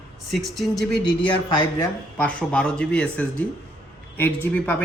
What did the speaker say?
16 GB DDR5 RAM, 512 GB SSD, 8 GB পাবেন।